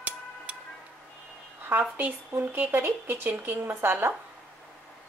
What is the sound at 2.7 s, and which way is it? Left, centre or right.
Speech, right.